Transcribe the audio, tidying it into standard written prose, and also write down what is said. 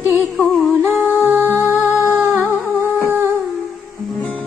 ডেকো না।